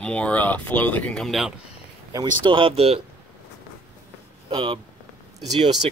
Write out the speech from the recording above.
More flow that can come down. And we still have the Z06.